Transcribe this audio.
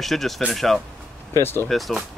I should just finish out. Pistol. Pistol.